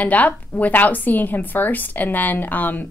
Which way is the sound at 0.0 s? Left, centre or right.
Left.